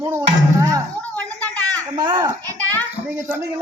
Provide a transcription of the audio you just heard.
3 1. 3 1 தான்டா. அம்மா, ஏண்டா? நீங்க சொன்னீங்க.